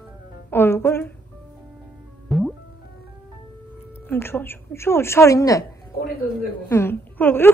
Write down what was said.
얼굴. 좋아, 좋아, 좋아. 잘 있네. 꼬리도 흔들고. 응. 그리고.